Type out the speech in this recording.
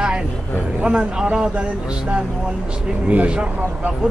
ومن أراد للإسلام والمسلمين شرا فخذ.